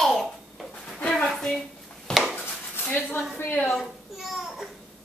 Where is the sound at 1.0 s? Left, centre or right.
Left.